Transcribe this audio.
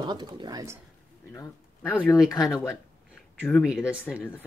Optical drives. You know, that was really kind of what drew me to this thing, is the